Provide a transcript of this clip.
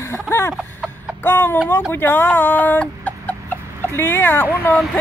Koj mus muab kuv cov dliv ub no.